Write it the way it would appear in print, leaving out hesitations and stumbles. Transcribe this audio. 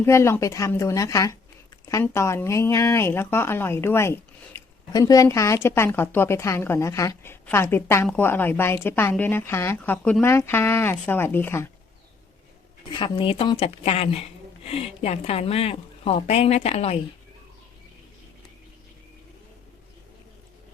เพื่อนๆลองไปทำดูนะคะ ขั้นตอนง่ายๆ แล้วก็อร่อยด้วย เพื่อนๆคะเจ๊ปานขอตัวไปทานก่อนนะคะ ฝากติดตามครัวอร่อยบายเจ๊ปานด้วยนะคะ ขอบคุณมากค่ะ สวัสดีค่ะ คำนี้ต้องจัดการ อยากทานมากห่อแป้งน่าจะอร่อย